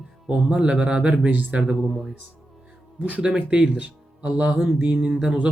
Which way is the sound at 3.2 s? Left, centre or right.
Right.